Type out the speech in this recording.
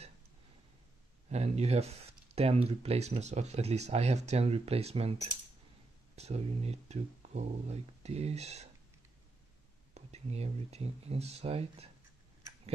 And you have 10 replacements, or at least I have 10 replacement. So you need to go like this, putting everything inside. You